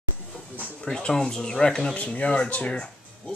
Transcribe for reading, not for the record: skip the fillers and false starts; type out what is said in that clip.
Priest Holmes is racking up some yards here.